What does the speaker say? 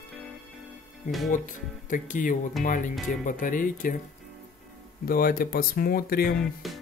Вот такие вот маленькие батарейки. Давайте посмотрим.